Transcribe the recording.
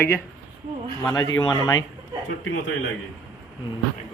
লাগছে, মানাইছে কি মানা নাই? চট্টির মতোই লাগে।